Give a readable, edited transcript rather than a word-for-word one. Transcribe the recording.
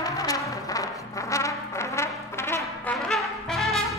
(no speech)